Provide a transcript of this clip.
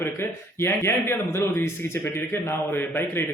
இருக்கு. என்கிட்டயும் அந்த முதல் உதவி சிகிச்சை பெட்டி இருக்கு. நான் ஒரு பைக் ரைடு.